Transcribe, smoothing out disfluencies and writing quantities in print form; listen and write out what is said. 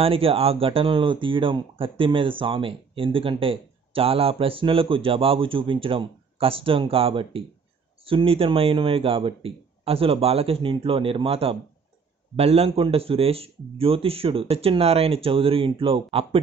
నిజానికి ఆ ఘటనలను తీయడం కత్తిమీద సామే. ఎందుకంటే చాలా ప్రశ్నలకు జవాబు చూపించడం కష్టం కాబట్టి, సున్నితమైనవి కాబట్టి. అసలు బాలకృష్ణ ఇంట్లో నిర్మాత బెల్లంకొండ సురేష్, జ్యోతిష్యుడు సత్యనారాయణ చౌదరి ఇంట్లో అప్పటి.